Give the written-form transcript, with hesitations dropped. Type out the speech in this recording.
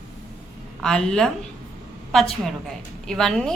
అల్లం, పచ్చిమిరపకాయ ఇవన్నీ.